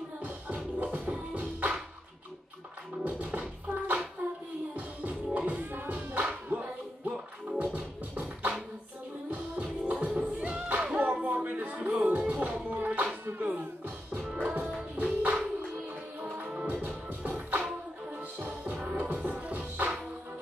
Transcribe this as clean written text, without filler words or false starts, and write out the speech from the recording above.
Whoa, whoa. 4 more minutes to go. 4 more minutes to go.